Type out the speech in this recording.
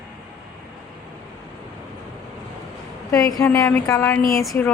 তো এখানে আমি কালার নিয়েছি।